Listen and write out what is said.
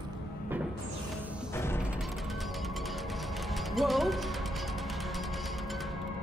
Whoa.